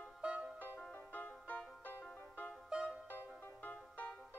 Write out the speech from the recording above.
(no speech)